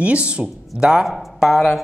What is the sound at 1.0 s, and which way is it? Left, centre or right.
Speech, centre.